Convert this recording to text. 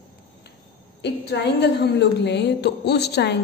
एक ट्राइंगल हम लोग लें तो उस ट्राइंगल।